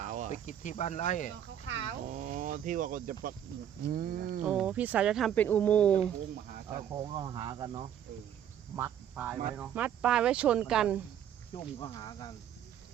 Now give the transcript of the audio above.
าวอ่ะ ไปกินที่บ้านไร่ ขาว อ๋อที่ว่าก็จะปัก โอ้พี่สาวจะทำเป็นอุโมงค์ โค้งมาหากัน เออโค้งเข้าหากันเนาะ เออ มัดปลายไว้เนาะ มัดปลายไว้ชนกัน จุ่มก็หากัน